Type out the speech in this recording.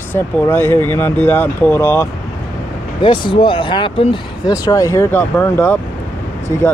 Simple right here. You can undo that and pull it off. This is what happened. This right here got burned up. So you got